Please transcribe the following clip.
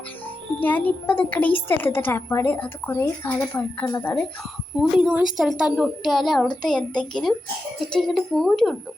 ഞാനിപ്പോൾ നിൽക്കുന്ന ഈ സ്ഥലത്തെ ടാപ്പാണ്. അത് കുറേ കാലം പഴക്കമുള്ളതാണ്. അതുകൊണ്ട് ഇതൊരു സ്ഥലത്താണ് ഒട്ടിയാലേ അവിടുത്തെ എന്തെങ്കിലും ഇങ്ങോട്ട് പോരുള്ളൂ.